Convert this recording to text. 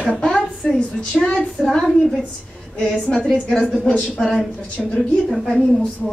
Копаться, изучать, сравнивать, смотреть гораздо больше параметров, чем другие. Там помимо